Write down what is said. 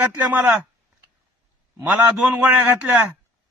घातल्या मला, मला दोन गोळ्या घातल्या.